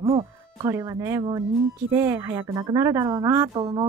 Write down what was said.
も、これはね、もう人気で早くなくなるだろうなと思